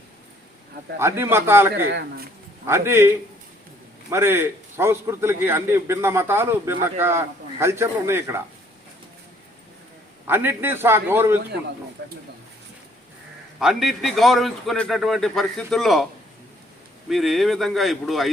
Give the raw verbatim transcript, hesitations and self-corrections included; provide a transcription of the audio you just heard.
అన్ని మతాలకి, అన్ని మరి సంస్కృతులకి, అన్ని భిన్న మతాలు, భిన్న క- కల్చర్లు ఉన్నాయి ఇక్కడ. అన్నిటినీ సా- గౌరవించుకుంటున్నాం. అన్నిటినీ గౌరవించుకునేటటువంటి పరిస్థితుల్లో మీరు ఏ విధంగా ఇప్పుడు.